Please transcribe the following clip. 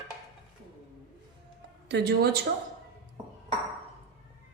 તો જુઓ છો.